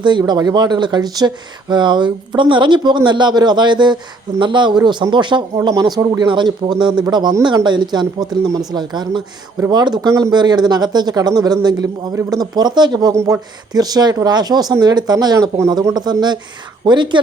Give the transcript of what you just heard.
ഇവിടെ വഴിപാടുകൾ കഴിച്ച് ഇവിടെ നിന്ന് ഇറങ്ങിപ്പോകുന്ന എല്ലാവരും, അതായത് നല്ല ഒരു സന്തോഷമുള്ള മനസ്സോടു കൂടിയാണ് ഇറങ്ങിപ്പോകുന്നതെന്ന് ഇവിടെ വന്ന് കണ്ട എനിക്ക് അനുഭവത്തിൽ നിന്ന് മനസ്സിലായി. കാരണം ഒരുപാട് ദുഃഖങ്ങളും പേറിയാണ് ഇതിനകത്തേക്ക് കടന്നു വരുന്നതെങ്കിലും അവരിവിടുന്ന് പുറത്തേക്ക് പോകുമ്പോൾ തീർച്ചയായിട്ടും ഒരു ആശ്വാസം നേടി തന്നെയാണ് പോകുന്നത്. അതുകൊണ്ട് തന്നെ ഒരിക്കൽ.